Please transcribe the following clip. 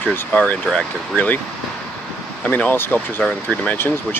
Sculptures are interactive, really. I mean, all sculptures are in three dimensions, which